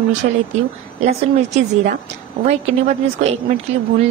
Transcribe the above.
हमेशा लेती हूँ लहसुन, मिर्ची, ज़ीरा। वो ऐड करने के बाद मैं इसको 1 मिनट के लिए भून।